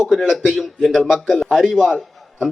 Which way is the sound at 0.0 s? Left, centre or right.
Centre.